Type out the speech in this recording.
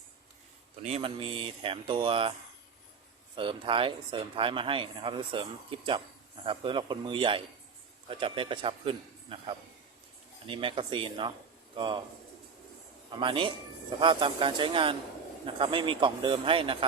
ตัวนี้มันมีแถมตัว เสริมท้ายมาให้นะครับ หรือเสริมกิ๊บจับนะครับ เพื่อเราคนมือใหญ่ ก็จับได้กระชับขึ้นนะครับ อันนี้แมกกาซีนเนาะก็ ประมาณนี้สภาพตามการใช้งานนะครับ ไม่มีกล่องเดิมให้นะครับ